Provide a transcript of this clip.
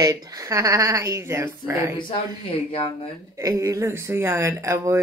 He's afraid. He's only a young un. He looks so young, and we